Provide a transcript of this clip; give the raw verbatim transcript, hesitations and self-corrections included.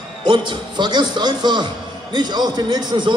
Und vergesst einfach nicht auch den nächsten Song.